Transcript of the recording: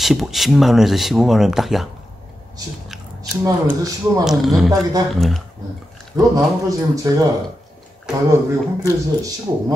10만 원에서 15만 원이면 딱이야. 10만 원에서 15만 원이면 딱이다. 네. 요 나무도 지금 제가 과거 우리 홈페이지에 15만